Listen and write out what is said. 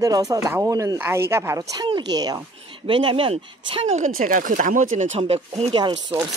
만들어서 나오는 아이가 바로 창흑이에요. 왜냐면 창흑은 제가 그 나머지는 전부 공개할 수 없어요.